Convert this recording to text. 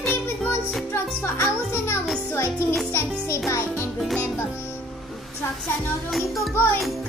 Played with monster trucks for hours and hours, so I think it's time to say bye. And remember, trucks are not only for boys.